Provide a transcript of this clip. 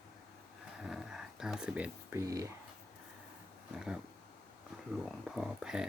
91 ปี นะครับ หลวงพ่อแพร